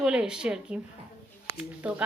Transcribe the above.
চলে এসছি আর কি। তো।